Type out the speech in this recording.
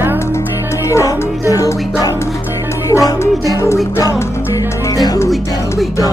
Rum diddly dum, rum diddly dum, diddly diddly dum.